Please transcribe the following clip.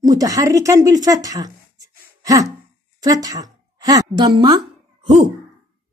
متحركا بالفتحة، ها فتحة، ها ضمة، هو.